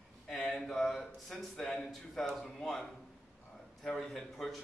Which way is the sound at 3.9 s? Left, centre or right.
Centre.